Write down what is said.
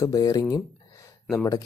ബെയറിങ്ങും നമ്മുടെ.